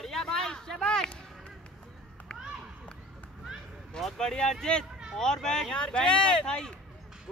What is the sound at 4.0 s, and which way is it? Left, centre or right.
Speech, centre.